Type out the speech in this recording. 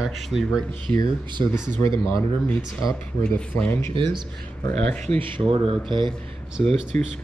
Actually right here, so this is where the monitor meets up, where the flange is, are actually shorter, okay? So those two screws.